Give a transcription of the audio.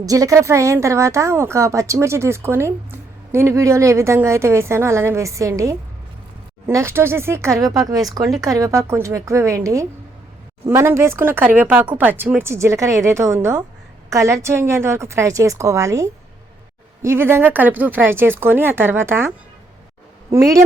జీలకర్ర ఫ్రై అయిన తర్వాత ఒక పచ్చిమిర్చి తీసుకొని నేను వీడియోలో ఏ విధంగా అయితే వేసానో అలానే వేసేయండి. నెక్స్ట్ వచ్చేసి కరివేపాకు వేసుకోండి. కరివేపాకు కొంచెం ఎక్కువే వేయండి. మనం వేసుకున్న కరివేపాకు, పచ్చిమిర్చి, జీలకర్ర ఏదైతే ఉందో కలర్ చేంజ్ అయ్యేంత వరకు ఫ్రై చేసుకోవాలి. ఈ విధంగా కలుపుతూ ఫ్రై చేసుకొని ఆ తర్వాత మీడియం